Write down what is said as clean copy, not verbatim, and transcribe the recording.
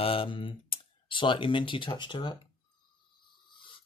Slightly minty touch to it.